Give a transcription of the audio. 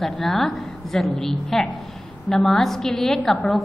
करना ज़रूरी है। नमाज के लिए कपड़ों।